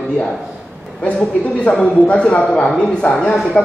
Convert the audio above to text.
Media. Facebook itu bisa menghubungkan silaturahmi, misalnya kita.